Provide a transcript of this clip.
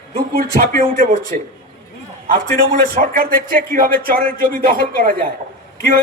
দুকুল ছাপিয়ে উঠে পড়ছে। আর তৃণমূলের সরকার দেখছে কিভাবে চরের জমি দখল করা যায়, কিভাবে।